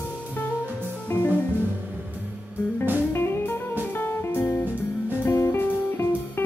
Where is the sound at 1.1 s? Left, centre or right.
Left.